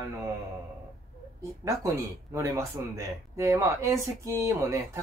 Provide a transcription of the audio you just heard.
楽に乗れますんで、で、まあ、縁石もね、